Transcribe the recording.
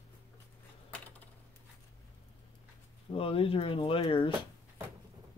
So these are in layers.